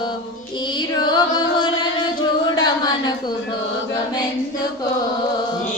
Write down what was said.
ఈ రోగములను చూడ మనకు భోగమెందుకో.